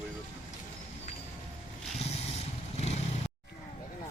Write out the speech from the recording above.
(no speech)